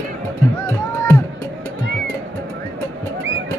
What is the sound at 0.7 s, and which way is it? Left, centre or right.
Music, centre.